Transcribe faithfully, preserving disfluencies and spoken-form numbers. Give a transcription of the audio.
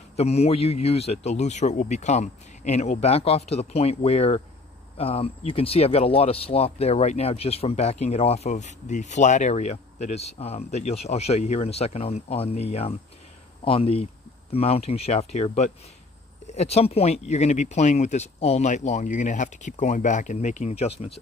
The more you use it, the looser it will become, and it will back off to the point where um, you can see I've got a lot of slop there right now just from backing it off of the flat area that is um, that you'll I'll show you here in a second on, on the um, on the, the mounting shaft here. But at some point you're gonna be playing with this all night long. You're gonna have to keep going back and making adjustments.